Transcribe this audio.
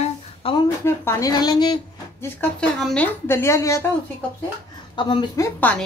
अब हम इसमें पानी डालेंगे। जिस कप से हमने दलिया लिया था उसी कप से अब हम इसमें पानी।